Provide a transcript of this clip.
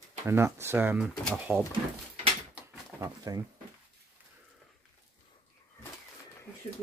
And that's a hob, that thing.